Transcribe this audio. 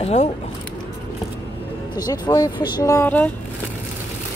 Oh. Wat is dit voor salade?